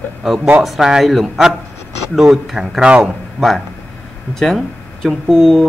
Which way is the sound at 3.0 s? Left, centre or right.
Centre.